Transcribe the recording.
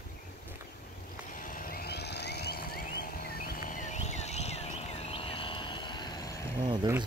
Oh, there's